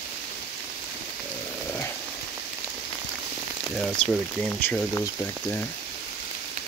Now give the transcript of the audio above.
Yeah, that's where the game trail goes back there.